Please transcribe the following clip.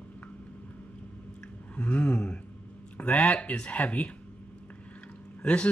That is heavy. This